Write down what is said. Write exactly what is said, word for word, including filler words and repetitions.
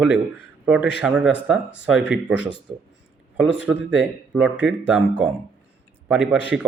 হলেও প্লটের সামনের রাস্তা ছয় ফিট প্রশস্ত। ফলশ্রুতিতে প্লটটির দাম কম। পারিপার্শ্বিক।